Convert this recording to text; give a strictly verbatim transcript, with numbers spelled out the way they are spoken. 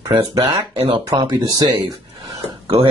Press back and it'll prompt you to save. Go ahead.